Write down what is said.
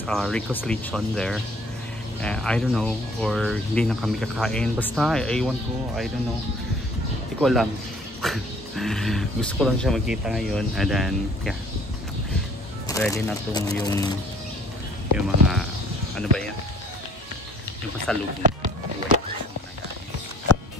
Rico's Lechon there. I don't know, or hindi na kami kakain. Basta, ewan ko, I don't know. Hindi ko alam. Gusto ko lang siya makita ngayon. And then, yeah. Ready na to yung mga, ano ba yan? Yung pasalubong. Wait muna, guys.